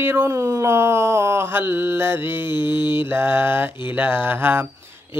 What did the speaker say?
আস্তাগফিরুল্লাহাল্লাযী লা ইলাহা।